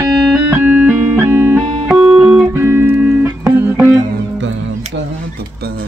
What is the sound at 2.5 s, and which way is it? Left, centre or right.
Music, right.